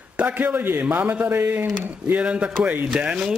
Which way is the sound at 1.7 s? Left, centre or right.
Right.